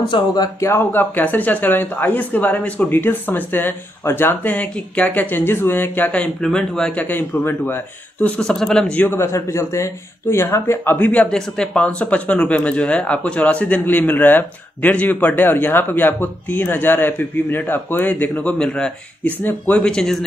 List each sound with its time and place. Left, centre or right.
0.1 s a man's voice: left
0.6 s speech: left
0.9 s speech: left
8.4 s speech: centre
8.9 s speech: left
11.0 s speech: centre
19.4 s speech: left
19.8 s speech: centre